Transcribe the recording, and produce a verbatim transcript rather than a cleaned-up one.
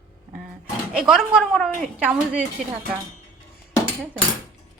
হ্যাঁ, এই গরম গরম গরম, চামচ দিয়েছি ঢাকা, ঠিক আছে।